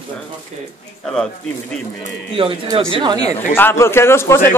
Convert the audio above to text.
Ok. Allora, dimmi. Io che ti devo dire? No, niente. Ah, perché cosa